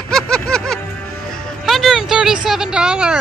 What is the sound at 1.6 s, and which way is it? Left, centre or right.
Speech, centre.